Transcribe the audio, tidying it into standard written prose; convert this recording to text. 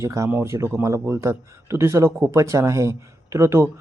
जे कामावरचे लोक मला बोलतात, तू दिसायला खूपच छान आहे, तुला तो.